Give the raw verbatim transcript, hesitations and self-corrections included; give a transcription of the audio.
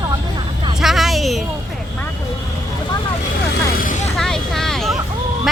ใช่ โอ้แปลกมากเลยบ้านเราเหงื่อแตกเนี่ย ใช่ใช่